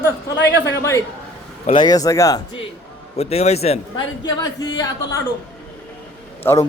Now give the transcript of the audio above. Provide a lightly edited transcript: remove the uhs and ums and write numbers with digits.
ফলাই গেছে গা বাড়ি। ফলাই গেছে গা? জি। কই থেকে পাইছেন? বাড়িতে গিয়ে পাইছি এত লাডু। লাডু।